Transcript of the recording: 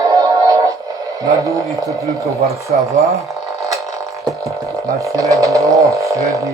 Na długich to tylko Warszawa. Na średnich, o, średni.